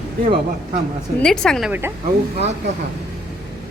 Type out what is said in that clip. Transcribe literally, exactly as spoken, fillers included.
ए बाबा, थांब असं. नीट सांग ना बेटा. अहो, हा का हा?